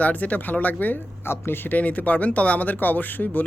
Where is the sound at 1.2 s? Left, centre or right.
Left.